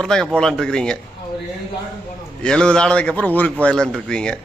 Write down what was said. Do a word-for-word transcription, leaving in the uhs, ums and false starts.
தாங்க போகலான்ட்டு இருக்கிறீங்க. அவர் எழுபது ஆனதுக்கப்புறம் ஊருக்கு போயிடலான்ட்டு இருக்கிறீங்க.